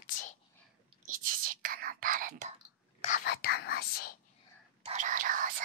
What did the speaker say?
イチジクのタルト、カブトムシ、トロロー。